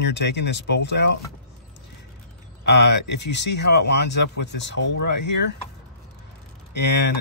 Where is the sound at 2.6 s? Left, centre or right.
Left.